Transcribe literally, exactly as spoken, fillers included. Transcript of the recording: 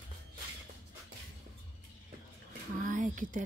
Ai, que